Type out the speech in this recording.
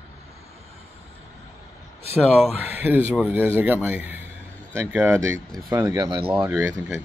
So it is what it is. I got my, thank God they finally got my laundry. I think I